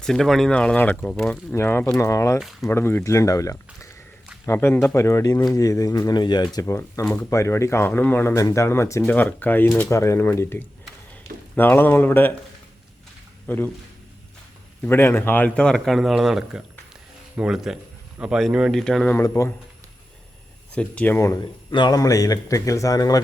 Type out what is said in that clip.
മച്ചിന്റെ പണി നാളെ നടക്കും. അപ്പോൾ ഞാൻ ഇപ്പോൾ നാളെ ഇവിടെ വീട്ടിലുണ്ടാവില്ല. അപ്പോൾ എന്താ പരിപാടി എന്ന് ചെയ്ത് ഇങ്ങനെ വിചാരിച്ചപ്പോൾ നമുക്ക് പരിപാടി കാണും വേണം, എന്താണ് മച്ചിന്റെ വർക്കായി എന്നൊക്കെ അറിയാൻ വേണ്ടിയിട്ട്. നാളെ നമ്മളിവിടെ ഇവിടെയാണ് ഹാളത്തെ വർക്കാണ് നാളെ നടക്കുക, മുകളിലത്തെ. അപ്പോൾ അതിന് വേണ്ടിയിട്ടാണ് നമ്മളിപ്പോൾ സെറ്റ് ചെയ്യാൻ പോണത്. നാളെ നമ്മളെ ഇലക്ട്രിക്കൽ സാധനങ്ങളൊക്കെ.